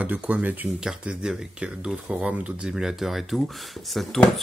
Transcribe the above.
De quoi mettre une carte SD avec d'autres ROM, d'autres émulateurs et tout. Ça tourne.